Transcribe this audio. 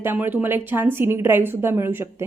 त्यामुळे तुम्हाला एक छान सिनिक ड्राईव्हसुद्धा मिळू शकते.